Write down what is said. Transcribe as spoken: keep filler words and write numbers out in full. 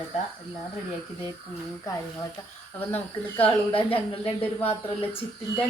എല്ലാം റെഡിയാക്കി, ഇതേ പൂവ് കാര്യങ്ങളൊക്കെ. അപ്പം നമുക്കിന്ന് കാളൂടാൻ ഞങ്ങൾ രണ്ടുപേരും മാത്രമല്ല, ചിറ്റിന്റെ.